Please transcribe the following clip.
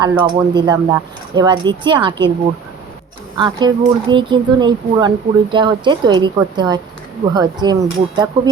আর লবণ দিলাম না। এবার দিচ্ছি আখের গুড়। আখের গুড় দিয়ে কিন্তু এই পুরান পুরিটা হচ্ছে তৈরি করতে হয়। হচ্ছে গুড়টা খুবই।